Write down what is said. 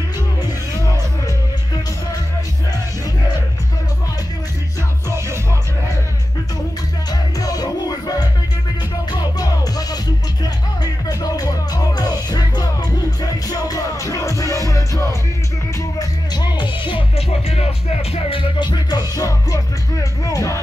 Like a pickup truck, cross the clear blue.